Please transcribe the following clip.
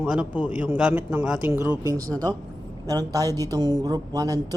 Ano po yung gamit ng ating groupings na to. Meron tayo ditong group 1 and 2.